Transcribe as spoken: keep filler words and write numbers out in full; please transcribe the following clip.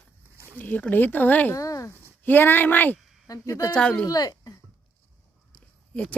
इकडे इथं होय. हं. हे नाही माय. इथं आणि तिथं चावली. सुजलंय. हे.